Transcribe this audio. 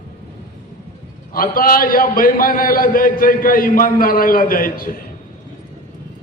आता या बैमानाला द्यायचंय का इमानदाराला द्यायचंय?